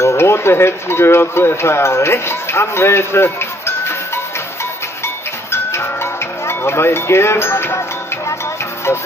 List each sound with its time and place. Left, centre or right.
0.0 s speech: left
5.0 s music: left
6.4 s speech: left